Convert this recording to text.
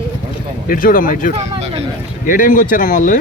ఇటు చూడమ్మా, ఇటు చూడు. ఏ టైంకి వచ్చారమ్మా వాళ్ళు?